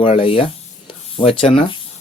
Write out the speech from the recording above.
ವಚನ.